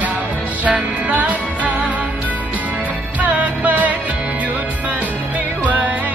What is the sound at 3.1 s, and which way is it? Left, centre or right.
Music, right.